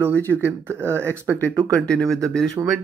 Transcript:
Which you can expect it to continue with the bearish momentum.